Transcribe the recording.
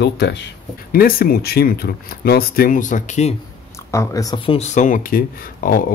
O teste. Nesse multímetro, nós temos aqui essa função aqui,